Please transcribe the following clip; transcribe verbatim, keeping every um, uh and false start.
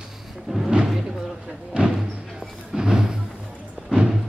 Antibiótico de los tres días.